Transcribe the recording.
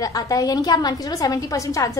आता है, यानी कि आप मान के चलो 70% चांसेस।